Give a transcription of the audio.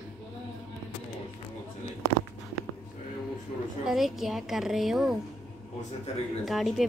अरे क्या कर रहे हो, गाड़ी पे।